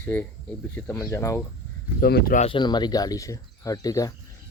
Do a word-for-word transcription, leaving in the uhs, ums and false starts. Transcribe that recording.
છે એ વિશે તમને જણાવું. તો મિત્રો, આ છે ને મારી ગાડી છે અર્ટિગા.